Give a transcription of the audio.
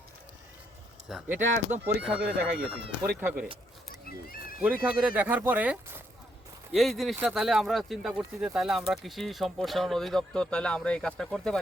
এটা একদম পরীক্ষা করে দেখা গিয়েছে, পরীক্ষা করে দেখার পরে এই জিনিসটা তাহলে আমরা চিন্তা করছি যে তাহলে আমরা কৃষি সম্প্রসারণ অধিদপ্তর তাহলে আমরা এই কাজটা করতে পারি।